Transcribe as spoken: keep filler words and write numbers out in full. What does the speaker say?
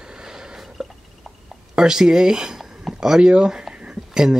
R C A audio, and